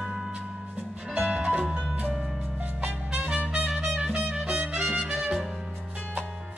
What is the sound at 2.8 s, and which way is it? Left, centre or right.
Music, right.